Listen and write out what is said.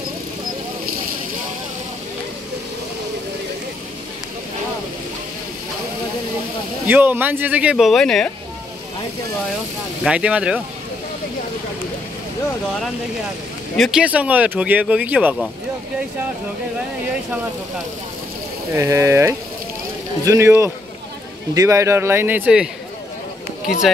यो मान्छे चाहिँ के भयो होइन? घाइते मात्रै हो। यो धरानदेखि आएको। यो केसँग ठोकिएको कि के भएको? यो केहीसँग ठोकेको होइन, यहीसँग ठोकाएको। ए है, जुन यो डिभाइडरलाई नै चाहिँ किचाइ।